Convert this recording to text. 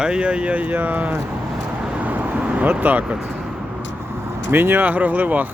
Ай-яй-яй-яй. Отак от. Міні-агроглевах.